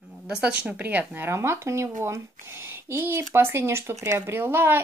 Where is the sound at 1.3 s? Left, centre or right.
Right.